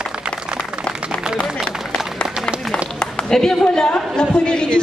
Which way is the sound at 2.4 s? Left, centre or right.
Centre.